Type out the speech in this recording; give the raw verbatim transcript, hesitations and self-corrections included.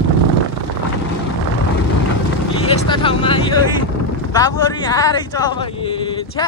यस्ता ठाउँमा यो बाबुहरू यहाँ रहेछ। अब ए छ्या।